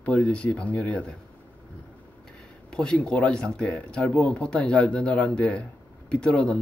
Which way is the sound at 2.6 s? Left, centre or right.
Centre.